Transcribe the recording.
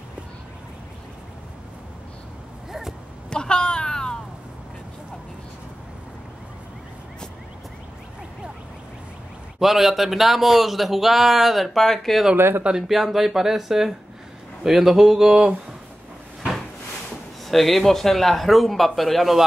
Wow. Bueno, ya terminamos de jugar del parque. WR está limpiando ahí, parece. Bebiendo jugo. Seguimos en la rumba, pero ya no va.